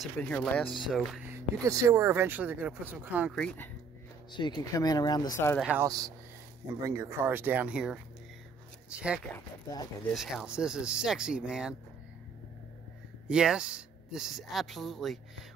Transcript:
Have been here last, so you can see where eventually they're going to put some concrete so you can come in around the side of the house and bring your cars down here. Check out the back of this house. This is sexy, man. Yes, this is absolutely.